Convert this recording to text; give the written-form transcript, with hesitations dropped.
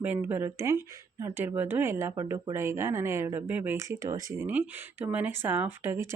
ಬೆಂದು ಬರುತ್ತೆ. ನೋಡ್ತಿರ್ಬೋದು, ಎಲ್ಲ ಪಡ್ಡು ಕೂಡ ಈಗ ನಾನು ಎರಡು ಡಬ್ಬೆ ಬೇಯಿಸಿ ತೋರಿಸಿದ್ದೀನಿ. ತುಂಬಾ ಸಾಫ್ಟಾಗಿ.